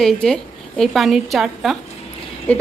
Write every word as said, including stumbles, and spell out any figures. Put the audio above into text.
এই যে এই পানির চারটা। এটা।